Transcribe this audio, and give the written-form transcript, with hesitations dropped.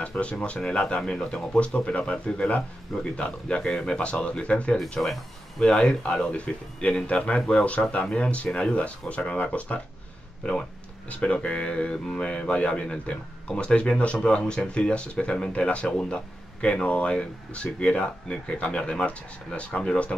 Próximos. En el A también lo tengo puesto, pero a partir del A lo he quitado, ya que me he pasado dos licencias, he dicho, venga, voy a ir a lo difícil. Y en internet voy a usar también sin ayudas, cosa que me va a costar. Pero bueno, espero que me vaya bien el tema. Como estáis viendo, son pruebas muy sencillas, especialmente la segunda, que no hay siquiera ni que cambiar de marchas. Los cambios los tengo.